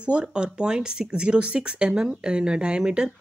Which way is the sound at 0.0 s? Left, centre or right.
Centre.